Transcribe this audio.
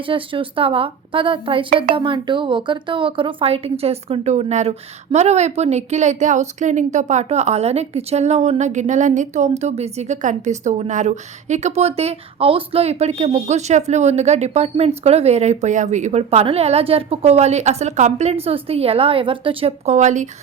చేసి చూస్తావా, పద ట్రై చేద్దామంటూ ఒకరితో ఒకరు ఫైటింగ్ చేసుకుంటూ ఉన్నారు. మరోవైపు నిఖిల్ అయితే హౌస్ క్లీనింగ్తో పాటు అలానే కిచెన్లో ఉన్న గిన్నెలన్నీ తోముతూ బిజీగా కనిపిస్తూ ఉన్నారు. ఇకపోతే హౌస్లో ఇప్పటికే ముగ్గురు షెఫ్లు ఉందిగా డిపార్ట్మెంట్స్ కూడా వేరైపోయాయి. ఇప్పుడు పనులు ఎలా జరుపుకోవాలి, అసలు కంప్లైంట్స్ వస్తే ఎలా ఎవరితో చెప్పుకోవాలి,